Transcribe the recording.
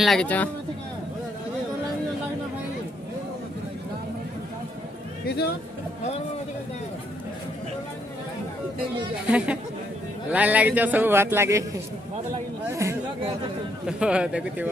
ଲାଗିଛ। Line ଲାଗିଛ ସବୁ ଭାତ ଲାଗି। ତ ଦେଖୁଥିବ।